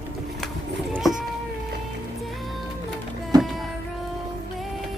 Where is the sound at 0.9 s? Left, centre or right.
Centre.